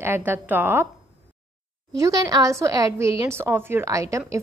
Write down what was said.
at the top. You can also add variants of your item if